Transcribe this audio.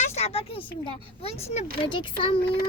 Arkadaşlar bakın şimdi. Bunun içinde böcek sanmayın.